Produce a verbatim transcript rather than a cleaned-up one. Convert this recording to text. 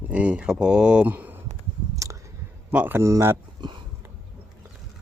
นี่ครับผม เหมาะขนาด